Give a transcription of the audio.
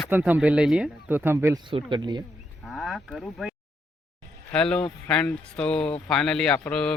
Thumbnail લઈ લઈએ તો થંબનેલ શૂટ કરી લઈએ. હા, કરું ભાઈ. હેલો ફ્રેન્ડ્સ, તો ફાઇનલી આપણો.